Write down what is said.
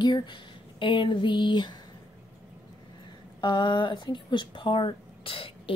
Gear, and the, I think it was part